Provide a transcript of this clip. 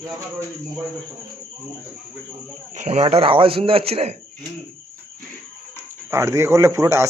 ফোনাটার আওয়াজ শুনতে পাচ্ছি রে, আর দিকে করলে পুরোটা।